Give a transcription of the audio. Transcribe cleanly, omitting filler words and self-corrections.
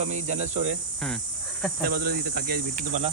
आम्ही general store आहे, त्या बाजूला तिथे काकी आहे, भेटते तुम्हाला.